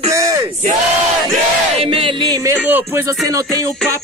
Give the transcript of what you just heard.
Melim, Melô, pois você não tem o papo.